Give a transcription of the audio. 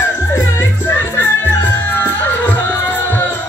রক্ষা করো।